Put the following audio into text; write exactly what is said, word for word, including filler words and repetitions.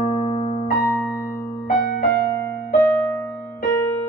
(no speech)